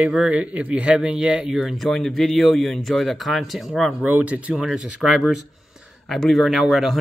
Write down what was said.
If you haven't yet, you're enjoying the video, you enjoy the content. We're on road to 200 subscribers. I believe right now we're at